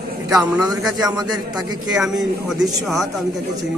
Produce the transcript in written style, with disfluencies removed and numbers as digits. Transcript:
এটা আপনাদের কাছে আমাদের তাকে কে আমি অদৃশ্য হাত, আমি তাকে চিনি।